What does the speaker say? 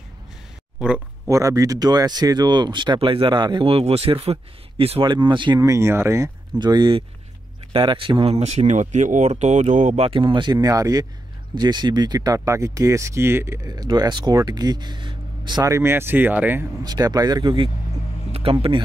और अभी जो ऐसे जो स्टेबलाइज़र आ रहे हैं वो सिर्फ इस वाली मशीन में ही आ रहे हैं, जो ये टेरेक्स की मशीन होती है। और तो जो बाकी मशीनें आ रही है, जेसीबी की, टाटा की, केस की, जो एस्कॉर्ट की, सारे में ऐसे ही आ रहे हैं स्टेबलाइज़र, क्योंकि कंपनी।